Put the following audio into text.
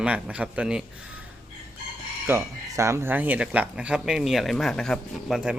มากนะครับตัวนี้ ก็3สาเหตุหลักๆนะครับ ไม่มีอะไรมากนะครับบอนไซ